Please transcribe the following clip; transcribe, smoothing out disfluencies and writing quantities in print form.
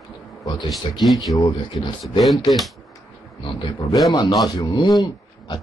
Bota isso aqui, que houve aquele acidente. Não tem problema, 911.